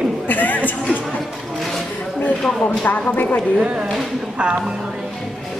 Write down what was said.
มีดก็คมตาก็ไม่ค่อยดี ผ่ามือเลย